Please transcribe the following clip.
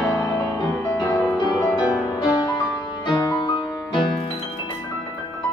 (no speech)